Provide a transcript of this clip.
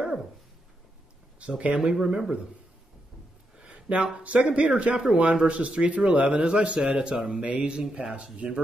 Of them. So can we remember them? Now, 2 Peter chapter 1, verses 3 through 11, as I said, it's an amazing passage. In